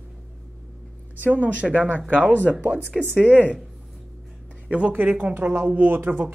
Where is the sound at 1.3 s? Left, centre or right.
Right.